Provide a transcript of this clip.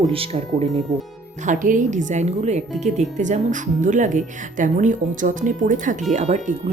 পরিষ্কার করে নেব। খাটের এই ডিজাইনগুলো একদিকে দেখতে যেমন সুন্দর লাগে, তেমনই অযত্নে পড়ে থাকলে আবার এগুলো।